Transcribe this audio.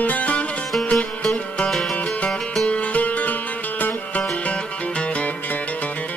(no speech)